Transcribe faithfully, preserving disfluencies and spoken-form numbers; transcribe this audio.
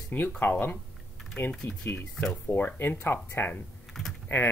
New column, N T T, so for in top ten, and